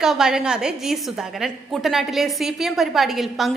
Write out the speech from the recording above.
വഴങ്ങാതെ G Sudhakaran കുട്ടനാട്ടിലെ CPM പരിപാടിയിൽ.